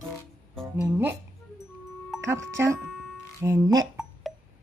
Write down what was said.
ねんね。カプちゃん、ねんね。